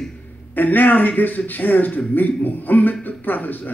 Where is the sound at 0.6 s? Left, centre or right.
Left.